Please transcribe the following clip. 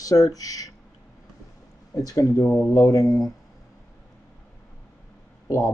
Search. It's going to do a loading, blah,